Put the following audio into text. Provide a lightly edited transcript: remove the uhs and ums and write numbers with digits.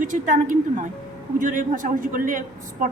হচ্ছে তা না কিন্তু নয়, খুব জোরে ঘষাঘষি করলে স্পট।